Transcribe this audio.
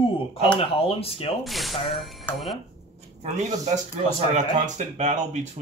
Ooh, call Nehalem skill, retire Helena. For me, the best girls are in a constant battle between.